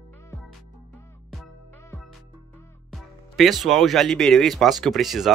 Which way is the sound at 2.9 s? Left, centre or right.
Centre.